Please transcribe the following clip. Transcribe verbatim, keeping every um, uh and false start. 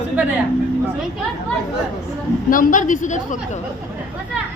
Number दिसू देत फक्त.